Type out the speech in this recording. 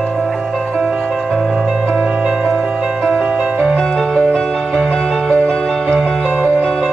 (no speech)